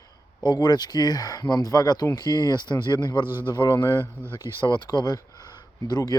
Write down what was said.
Ogóreczki, mam dwa gatunki, jestem z jednych bardzo zadowolony, takich sałatkowych. Drugie